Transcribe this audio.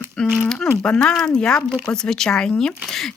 Ну, банан, яблуко, звичайні.